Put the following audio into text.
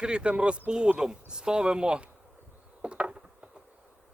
Критим розплодом ставимо.